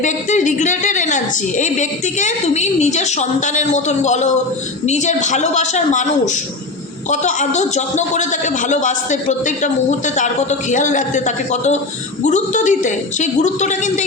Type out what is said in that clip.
ব্যক্তির রিগ্রেটের এনার্জি। এই ব্যক্তিকে তুমি নিজের সন্তানের মতন বলো, নিজের ভালোবাসার মানুষ, কত আদর যত্ন করে তাকে ভালোবাসতে, প্রত্যেকটা মুহূর্তে তার কত খেয়াল রাখতে, তাকে কত গুরুত্ব দিতে, সেই গুরুত্বটা কিন্তু।